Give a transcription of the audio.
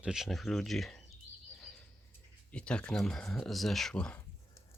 Ludzi. I tak nam zeszło.